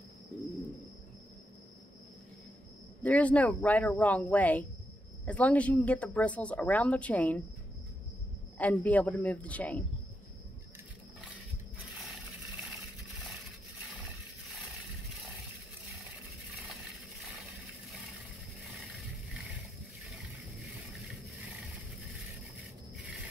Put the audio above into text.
There is no right or wrong way, as long as you can get the bristles around the chain and be able to move the chain.